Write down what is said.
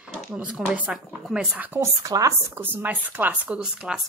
Vamos começar com os clássicos, mais clássico dos clássicos.